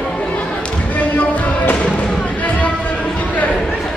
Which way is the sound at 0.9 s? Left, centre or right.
Left.